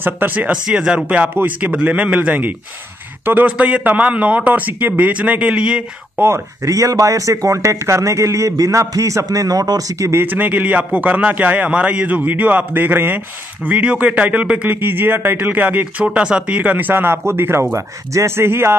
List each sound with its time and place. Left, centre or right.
0.0 s speech: right
0.5 s a man's voice: centre
6.2 s speech: right
10.2 s a man's voice: right
14.8 s a man's voice: right; by 16.7 s centre
16.7 s speech: right
17.7 s speech: right
18.3 s speech: right